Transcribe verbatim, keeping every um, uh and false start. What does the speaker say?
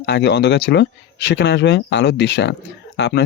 আগে অন্ধকার ছিল সেখানে আসবে আলোর দিশা। আপনার।